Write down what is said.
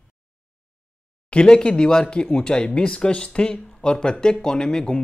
किले की दीवार की ऊंचाई 20 गज थी और प्रत्येक कोने में